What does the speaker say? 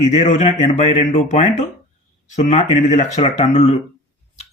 ఇదే రోజున 82.08 లక్షల టన్నులు.